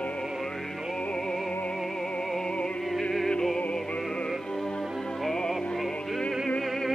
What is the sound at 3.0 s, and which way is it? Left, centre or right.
Music, centre.